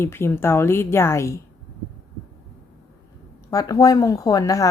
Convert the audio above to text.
พิมพ์เตารีดใหญ่ วัดห้วยมงคลนะคะ